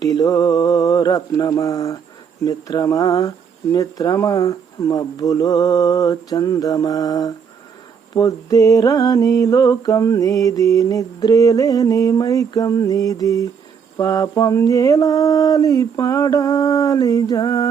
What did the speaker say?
మట్టిలో రత్నమా మిత్రమా మిత్రమా మబ్బులో చందమా. పొద్దేరాని లోకం నీది, నిద్రేలేని మైకం నీది, పాపం ఏలాలి పాడాలి.